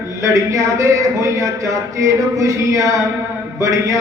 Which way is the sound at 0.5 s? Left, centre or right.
Right.